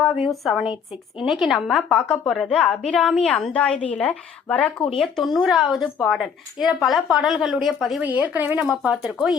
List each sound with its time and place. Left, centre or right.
0.0 s a woman's voice: centre
4.9 s a woman's voice: centre
8.0 s speech: right
8.5 s a woman's voice: centre